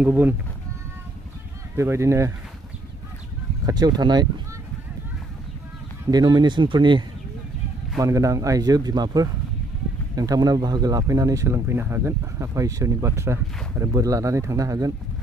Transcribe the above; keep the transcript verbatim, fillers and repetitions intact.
गुबुन बेबायदिनो खाथियाव थानाय डेन'मिनेसनफोरनि मानगोनां आइजो बिमाफोर, नोंथांमोना बाहागो लाफैनानै सोलोंफैनो हागोन आफा इसोरनि बाथ्रा आरो बोर लानानै थांनो हागोन।